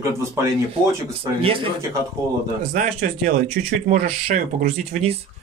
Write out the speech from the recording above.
Воспаление почек, воспаление легких от холода. Знаешь, что сделай? Чуть-чуть можешь шею погрузить вниз.